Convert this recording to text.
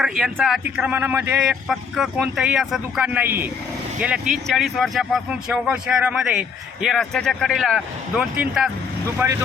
यांचा अतिक्रमणामध्ये एक पक्क कोणतंही असं दुकान नाही आहे. गेल्या 30-40 वर्षापासून शेवगाव शहरामध्ये हे रस्त्याच्या कडेला 2-3 तास दुपारी.